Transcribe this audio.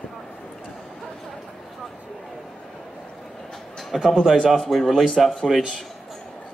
A couple of days after we released that footage,